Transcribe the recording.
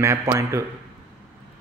Map point.